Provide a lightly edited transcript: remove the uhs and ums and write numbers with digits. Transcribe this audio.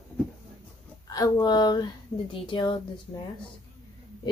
I love the detail of this mask.